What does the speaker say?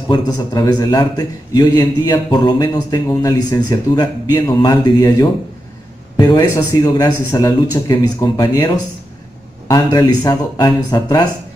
Puertas a través del arte y hoy en día por lo menos tengo una licenciatura, bien o mal diría yo, pero eso ha sido gracias a la lucha que mis compañeros han realizado años atrás.